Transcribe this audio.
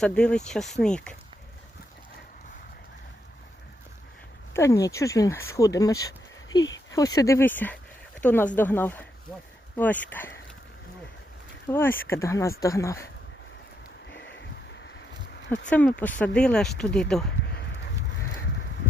Садили часник. Та ні, чого ж він сходить? Ми ж. І ось дивися, хто нас догнав. Васька. Васька до нас догнав. Оце ми посадили аж туди до.